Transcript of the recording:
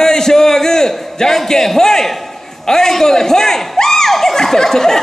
最初はグー、じゃんけんほい、あいこでほい。ちょっと。